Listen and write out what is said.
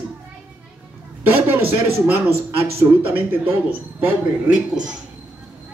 Todos los seres humanos, absolutamente todos, pobres, ricos.